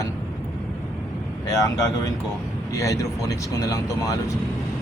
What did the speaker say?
Kaya ang gagawin ko, i-hydroponics ko na lang to mga lods.